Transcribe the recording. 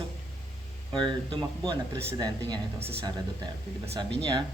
Or tumakbo na presidente nga itong si Sara Duterte. Di ba sabi niya,